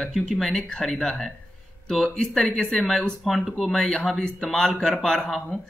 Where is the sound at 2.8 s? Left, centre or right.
Centre.